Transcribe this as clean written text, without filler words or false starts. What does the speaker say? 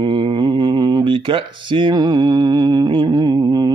بكأس من.